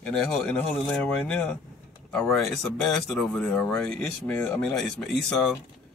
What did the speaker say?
In the Holy Land right now. All right, it's a bastard over there, all right? Ishmael, I mean not Ishmael, Esau.